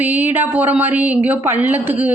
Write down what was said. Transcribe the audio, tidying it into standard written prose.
ஸ்பீடாக போகிற மாதிரி எங்கேயோ பள்ளத்துக்கு.